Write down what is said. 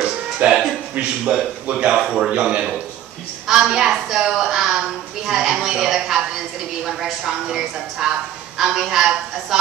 That we should look out for, young and old. Yeah, so we have Emily, the other captain, is going to be one of our strong leaders up top. We have a